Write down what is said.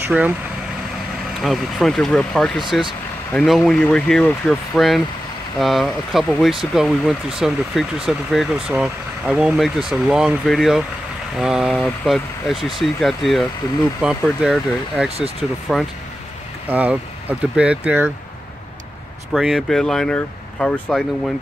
Trim of the front and rear park assist. I know when you were here with your friend a couple weeks ago, we went through some of the features of the vehicle, so I won't make this a long video. But as you see, you got the new bumper there, the access to the front of the bed there, spray in bed liner, power sliding window.